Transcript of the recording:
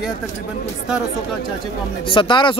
ये तकरीबन कोई 1700 का चाचे को हमने 1700।